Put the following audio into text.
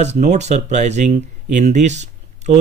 Not surprising in this.